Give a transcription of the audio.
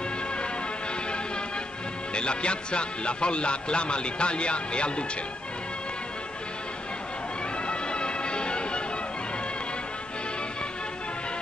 Nella piazza la folla acclama l'Italia e al Duce.